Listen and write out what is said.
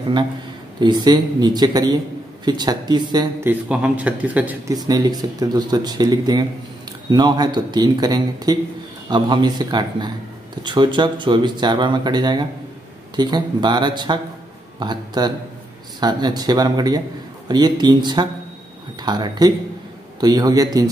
करना है तो इसे नीचे करिए। फिर 36 है तो इसको हम 36 का 36 नहीं लिख सकते दोस्तों, 6 लिख देंगे। 9 है तो 3 करेंगे, ठीक। अब हम इसे काटना है तो 6 चौक 24, 4 बार में कट जाएगा, ठीक है। 12 छक 72, 7 6 बार में कट गया, और ये 3 छक 18, ठीक। तो ये हो गया 3।